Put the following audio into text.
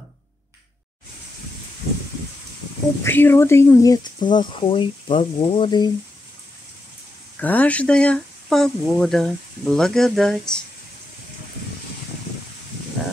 У природы нет плохой погоды. Каждая погода благодать.